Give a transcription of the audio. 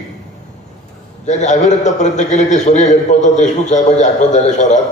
ज्यांनी अविरत प्रयत्न केले ते स्वर्गीय गणपतराव देशमुख साहेबांची आठवण झाल्याशिवाय राहत.